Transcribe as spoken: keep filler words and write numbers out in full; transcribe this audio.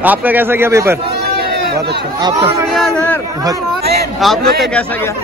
आपका कैसा गया पेपर? बहुत अच्छा। आपका? बहुत। आप लोग का कैसा गया?